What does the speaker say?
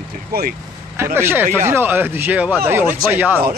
Poi beh, certo, se no diceva guarda, io ho sbagliato.